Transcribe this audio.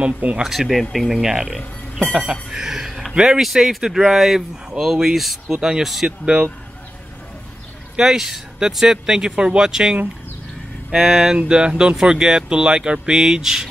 Pong aksidenteng nangyari. Very safe to drive. Always put on your seatbelt. Guys, that's it. Thank you for watching. And don't forget to like our page.